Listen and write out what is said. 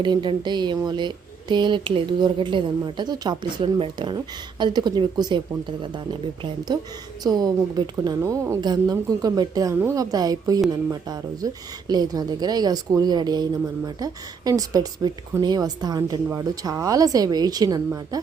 ఏంటంటే ఏమోలే తేలట్లేదు, దొరకట్లేదు అనమాట. సో చాప్లీస్లోనే పెడతాను, అదైతే కొంచెం ఎక్కువసేపు ఉంటుంది కదా అని అభిప్రాయంతో. సో ముగ్గు పెట్టుకున్నాను, గంధం కుంకుమ పెట్టాను, కాకపోతే అయిపోయింది అనమాట ఆ రోజు, లేదు నా దగ్గర. ఇక స్కూల్కి రెడీ అయినాం అనమాట. అండ్ స్పెట్స్ పెట్టుకుని వస్తా అంటాడు వాడు, చాలాసేపు ఏడ్చిండు అనమాట.